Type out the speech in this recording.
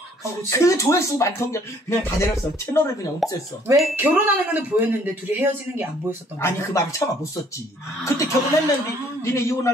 그 조회수 많던 게 그냥 다 내렸어. 채널을 그냥 없앴어. 왜? 결혼하는 거는 보였는데 둘이 헤어지는 게 안 보였었던 거예요? 아니, 그 말을 차마 못 썼지. 그때 결혼했는데 니네 이혼할.